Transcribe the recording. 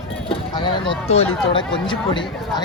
അങ്ങനെ നൊത്തോലി, കൊഞ്ചിപ്പൊടി.